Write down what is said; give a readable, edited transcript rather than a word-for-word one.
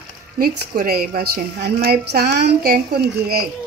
Mix कराय हे भाशेन आनी मागीर सामकें करून घेयाय.